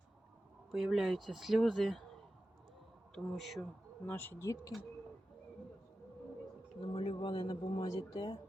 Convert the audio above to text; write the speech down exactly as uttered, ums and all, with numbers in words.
Появляються сльози, тому що наші дітки намалювали на бумазі те,